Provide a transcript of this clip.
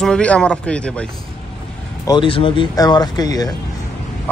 उसमें भी MRF के ही थे भाई, और इसमें भी MRF के ही है।